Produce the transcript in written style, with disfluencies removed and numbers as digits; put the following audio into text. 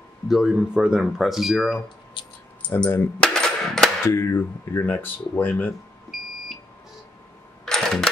Go even further and press 0, and then do your next weighment.